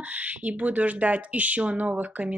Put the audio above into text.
И буду ждать еще новых комментариев.